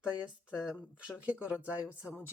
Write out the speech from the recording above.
To jest wszelkiego rodzaju samodzielne.